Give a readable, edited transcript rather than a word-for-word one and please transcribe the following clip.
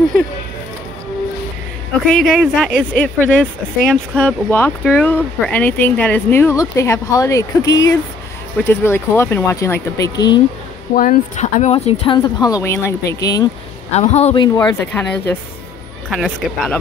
Okay, you guys, that is it for this Sam's Club walkthrough for anything that is new. Look, they have holiday cookies, which is really cool. I've been watching like the baking ones. I've been watching tons of Halloween like baking. Halloween Wars, I kind of just skip out of.